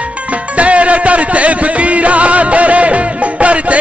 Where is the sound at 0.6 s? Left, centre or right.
Right.